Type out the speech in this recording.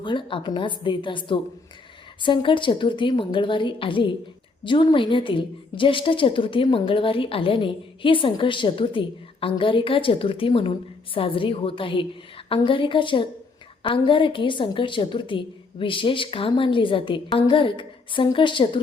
फळ आपणास देत असतो. संकट चतुर्थी मंगळवारी आली. जून महिन्यातील ज्येष्ठ चतुर्थी मंगळवारी आल्याने ही संकट चतुर्थी अंगारिका चतुर्थी म्हणून साजरी होत आहे. अंगारकी संकट चतुर्थी विशेष का मानली जाते? अंगारक संकट चतुर्थी.